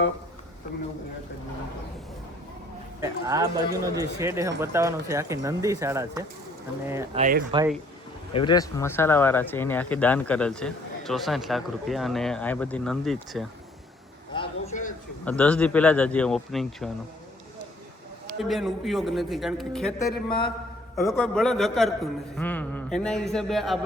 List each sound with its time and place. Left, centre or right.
3.0 s speech: centre
7.2 s speech: right
8.3 s speech: centre
14.3 s a man's voice: centre
15.2 s speech: centre
18.3 s speech: centre
20.2 s a man's voice: centre
20.9 s speech: centre